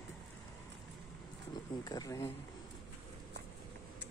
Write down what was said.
Booking कर रहे हैं।